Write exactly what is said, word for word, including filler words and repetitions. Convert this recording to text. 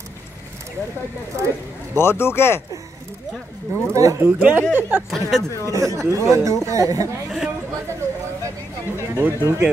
बहुत धूप है, बहुत धूप है, बहुत धूप है, बहुत धूप है।